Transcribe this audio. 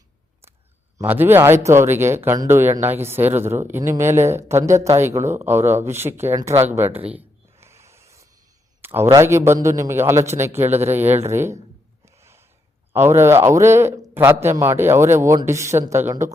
ಮದುವೆ ಆಯಿತು ಅವರಿಗೆ, ಗಂಡು ಹೆಣ್ಣಾಗಿ ಸೇರಿದ್ರು. ಇನ್ನು ಮೇಲೆ ತಂದೆ ತಾಯಿಗಳು ಅವರ ವಿಷಯಕ್ಕೆ ಎಂಟ್ರಾಗಬೇಡ್ರಿ. ಅವರಾಗಿ ಬಂದು ನಿಮಗೆ ಆಲೋಚನೆ ಕೇಳಿದ್ರೆ ಹೇಳ್ರಿ. ಅವರೇ ಪ್ರಾರ್ಥನೆ ಮಾಡಿ, ಅವರೇ ಓನ್ ಡಿಸಿಷನ್ ತಗೊಂಡು.